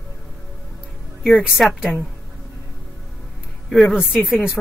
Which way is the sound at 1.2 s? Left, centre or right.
Centre.